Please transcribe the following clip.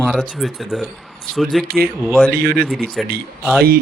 മറച്ചുവെച്ചത് സുജയ്ക്ക് വലിയൊരു തിരിച്ചടി ആയി.